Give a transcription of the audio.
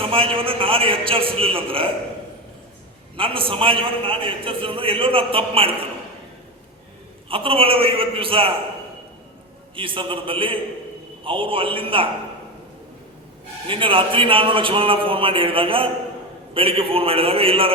ಸಮಾಜವನ್ನು ನಾನು ಎಚ್ಚರಿಸಲಿಲ್ಲ ಅಂದ್ರೆ, ನನ್ನ ಸಮಾಜವನ್ನು ನಾನು ಎಚ್ಚರಿಸಲಿಲ್ಲ ಅಂದ್ರೆ ಎಲ್ಲೋ ನಾನು ತಪ್ಪು ಮಾಡ್ತೇನೆ. ಅದ್ರ ಒಳಗೆ ಇವತ್ತು ದಿವಸ ಈ ಸಂದರ್ಭದಲ್ಲಿ ಅವರು ಅಲ್ಲಿಂದ ನಿನ್ನೆ ರಾತ್ರಿ ನಾನು ಲಕ್ಷ್ಮಣನ ಫೋನ್ ಮಾಡಿ ಹೇಳಿದಾಗ, ಬೆಳಿಗ್ಗೆ ಫೋನ್ ಮಾಡಿದಾಗ ಇಲ್ಲ.